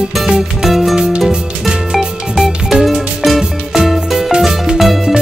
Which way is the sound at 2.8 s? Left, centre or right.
Centre.